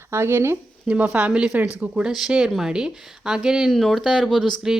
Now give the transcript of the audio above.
ಹಾಗೆಯೇ ನಿಮ್ಮ ಫ್ಯಾಮಿಲಿ ಫ್ರೆಂಡ್ಸ್ಗೂ ಕೂಡ ಶೇರ್ ಮಾಡಿ. ಹಾಗೆಯೇ ನೋಡ್ತಾ ಇರ್ಬೋದು ಸ್ಕ್ರೀನ್.